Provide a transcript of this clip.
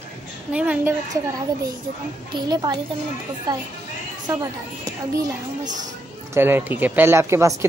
नहीं, मैं अंडे बच्चे करा के भेज देता हूँ। पीले पाले थे मैंने बहुत सारे, सब हटा दिए, अभी लाया हूँ बस। चलें ठीक है। पहले आपके पास।